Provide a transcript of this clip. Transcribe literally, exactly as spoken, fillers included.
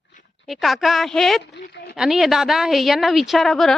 हे काका आहेत आणि हे दादा आहे, यांना विचारा बरं.